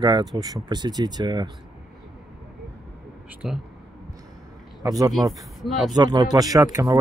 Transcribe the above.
В общем, посетить что? Обзорную площадку.